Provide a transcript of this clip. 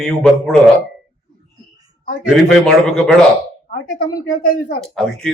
ನೀವು ಬರ್ದ್ಬಿಡೋರ? ವೆರಿಫೈ ಮಾಡ್ಬೇಕಾ ಬೇಡ? ಅದಕ್ಕೆ ತಮ್ಮನ್ನ ಕೇಳ್ತಾ ಇದೀವಿ ಸರ್. ಅದಕ್ಕೆ.